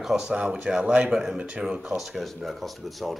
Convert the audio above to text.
Costs are, which our labour and material cost goes into our cost of goods sold.